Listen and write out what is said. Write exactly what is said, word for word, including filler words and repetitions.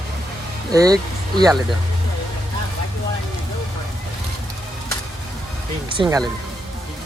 એક ઈ આલી દો, સિંગ આલી દો.